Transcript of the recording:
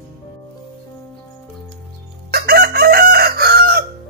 (no speech)